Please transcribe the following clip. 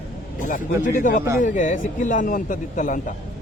ಅಲ್ಲ, ಕುಂಚಿಟಿಗ ಒಕ್ಕಲಿಗರಿಗೆ ಸಿಕ್ಕಿಲ್ಲ ಅನ್ನುವಂಥದ್ದು ಇತ್ತಲ್ಲ ಅಂತ.